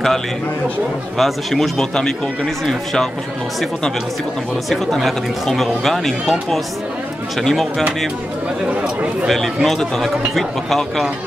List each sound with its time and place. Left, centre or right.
1.1 s speech: centre
4.6 s speech: centre
9.3 s speech: centre